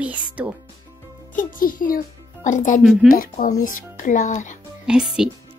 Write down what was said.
Questo. Vicino. Guarda Dipper come esplora. Eh sì.